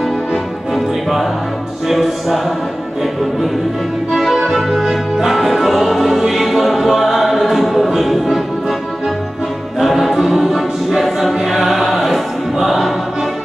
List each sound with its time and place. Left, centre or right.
1.9 s music: centre
4.1 s music: centre
9.8 s choir: centre